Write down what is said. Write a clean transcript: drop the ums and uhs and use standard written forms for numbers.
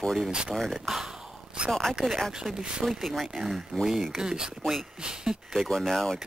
Before it even started. Oh, so I could actually be sleeping right now. We could be sleeping. We. Take one now, it could